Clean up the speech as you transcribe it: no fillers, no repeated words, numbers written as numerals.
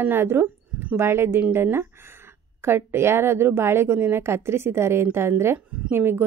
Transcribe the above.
ಏನಾದರೂ ಬಾಳೆ ದಿಂಡನ್ನು ಯಾರಾದರೂ ಬಾಳೆಗೊನೆನ ಕತ್ತರಿಸಿದ್ದಾರೆ ಅಂತ ಅಂದರೆ ನಿಮಗೆ.